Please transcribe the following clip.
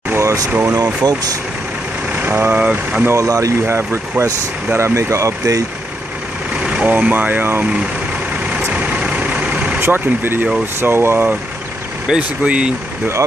What's going on, folks? I know a lot of you have requests that I make an update on my trucking videos. So basically the